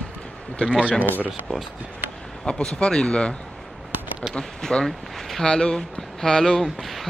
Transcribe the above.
Perché sono overesposti? Ah, posso fare il... Aspetta, guardami. Hello, hello.